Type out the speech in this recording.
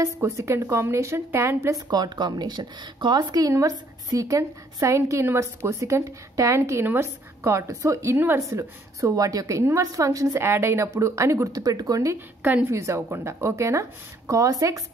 Cosecant combination, tan plus cot combination. కాస్కి inverse secant, సైన్కి inverse cosecant, ట్యాన్కి inverse cot. So ఇన్వర్స్లు, so వాటి యొక్క inverse functions add అయినప్పుడు అని గుర్తుపెట్టుకోండి, confuse అవ్వకుండా, ఓకేనా? Cos x.